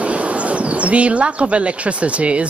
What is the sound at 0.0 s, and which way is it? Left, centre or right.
Speech, right.